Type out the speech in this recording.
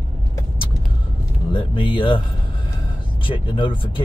Let me check the notification.